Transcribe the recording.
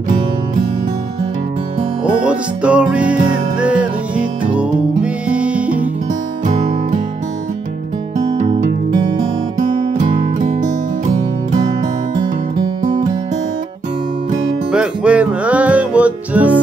All the stories that he told me. Back when I was just